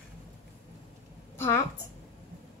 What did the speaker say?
Pat.